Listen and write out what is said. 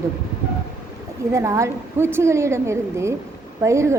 இதனால் பூச்சிகளிடமிருந்து பயிர்கள்.